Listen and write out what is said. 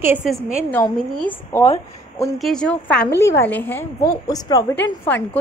Cases में nominees और उनके जो फैमिली वाले हैं वो उस प्रोविडेंट फंड को।